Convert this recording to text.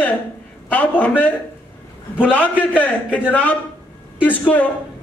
हैं, आप हमें बुला के कहें कि जनाब इसको।